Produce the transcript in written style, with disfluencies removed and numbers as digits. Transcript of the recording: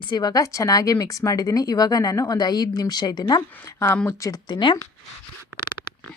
ಇವಾಗ ಚೆನ್ನಾಗಿ ಮಿಕ್ಸ್ ಮಾಡಿದ್ದೀನಿ. ಇವಾಗ ನಾನು ಒಂದು 5 ನಿಮಿಷ ಇದನ್ನು ಮುಚ್ಚಿಡ್ತೀನಿ.